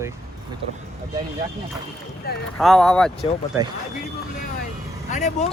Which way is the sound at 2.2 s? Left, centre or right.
Left.